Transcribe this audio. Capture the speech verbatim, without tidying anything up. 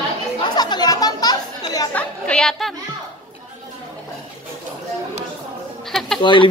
Masa kelihatan tas? Kelihatan? Kelihatan. Wah, ini.